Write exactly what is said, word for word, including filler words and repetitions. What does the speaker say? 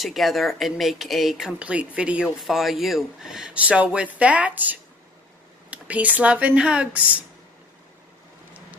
Together and make a complete video for you. So with that, peace, love, and hugs.